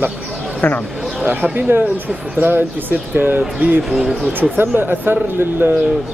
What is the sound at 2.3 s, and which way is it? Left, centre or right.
Speech, right.